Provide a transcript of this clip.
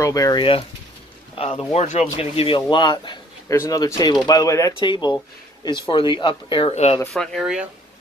Area. The wardrobe is going to give you a lot. There's another table. By the way, that table is for the the front area.